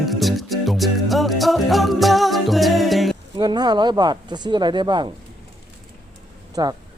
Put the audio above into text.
เงิน 500 บาทจะซื้ออะไรได้บ้าง จาก